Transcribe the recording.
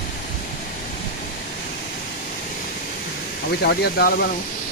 අපි තව ටිකක් දාලා බලමු.